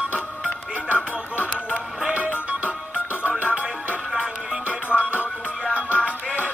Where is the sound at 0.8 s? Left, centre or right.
Right.